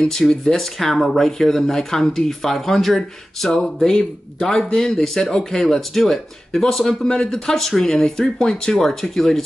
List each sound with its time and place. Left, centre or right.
0.0 s speech: centre
0.6 s speech: centre
4.9 s speech: centre